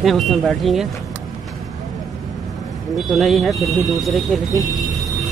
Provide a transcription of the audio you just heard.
उसमें बैठेंगे। अभी तो नहीं है, फिर भी दूसरे के, लेकिन।